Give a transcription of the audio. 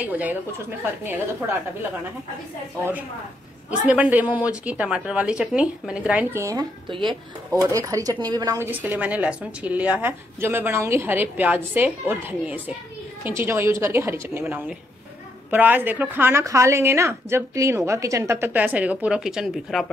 हो जाएगा, कुछ उसमें फ़र्क नहीं आएगा। तो थोड़ा आटा भी लगाना है। और इसमें बन रही मोमोज की टमाटर वाली चटनी, मैंने ग्राइंड किए हैं तो ये, और एक हरी चटनी भी बनाऊंगी जिसके लिए मैंने लहसुन छील लिया है, जो मैं बनाऊंगी हरे प्याज से और धनिए से। इन चीज़ों का यूज करके हरी चटनी बनाऊंगी। पर आज देख लो, खाना खा लेंगे ना जब क्लीन होगा किचन, तब तक तो ऐसा रहेगा पूरा किचन बिखरा पड़ा।